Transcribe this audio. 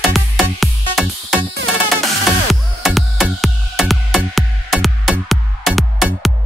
(no speech)